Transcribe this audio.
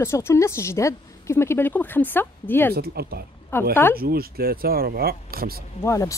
Surtout الناس الجداد، كيف ما كيبان لكم خمسة ديال خمسة الأبطال. أبطال. واحد، جوج، ثلاثة، أربعة، خمسة. Voilà.